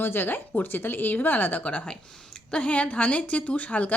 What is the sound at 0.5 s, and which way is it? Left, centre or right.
Speech, left.